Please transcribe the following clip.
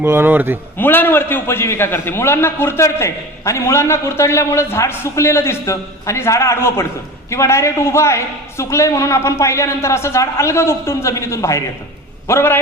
मुळांवरती. मुळांवरती उपजीविका करते. मुळांना कुरतडते आणि मुळांना कुरतडल्यामुळे झाड सुकलेलं दिसतं आणि झाड आडवं पडतं किंवा डायरेक्ट उभं आहे, सुकलंय म्हणून आपण पाहिल्यानंतर असं झाड अलगद उपटून जमिनीतून बाहेर येतं. बरोबर आहे?